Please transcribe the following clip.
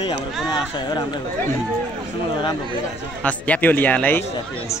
हाम्रो पनि आशा हो, राम्रै हो, राम्रो भइरहेछ। हस्, ह्याप्पी होली यहाँलाई।